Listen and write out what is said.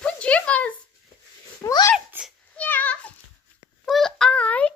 Pajamas. What? Yeah. Well, I